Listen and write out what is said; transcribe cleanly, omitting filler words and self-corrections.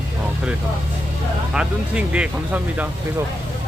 그래서 아, 눈팅. 네, 감사합니다. 그래서.